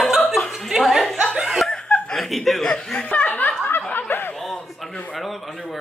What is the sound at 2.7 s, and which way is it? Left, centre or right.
Chuckle, left.